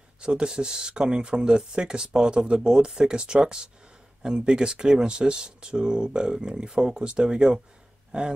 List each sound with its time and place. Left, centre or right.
0.2 s speech: right